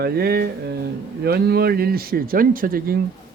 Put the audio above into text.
연월일시 전체적인.